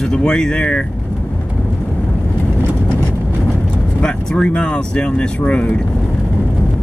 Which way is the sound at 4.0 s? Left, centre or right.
Centre.